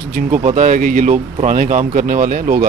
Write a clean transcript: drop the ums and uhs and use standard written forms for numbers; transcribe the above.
जिनको पता है कि ये लोग पुराने काम करने वाले हैं, लोग।